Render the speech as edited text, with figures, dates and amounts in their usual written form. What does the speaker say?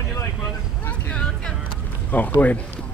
Oh, go ahead.